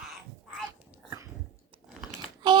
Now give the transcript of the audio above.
Ay.